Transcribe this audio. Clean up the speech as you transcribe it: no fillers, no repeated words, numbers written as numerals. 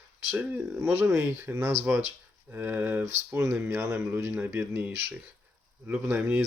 Czyli możemy ich nazwać wspólnym mianem ludzi najbiedniejszych lub najmniej.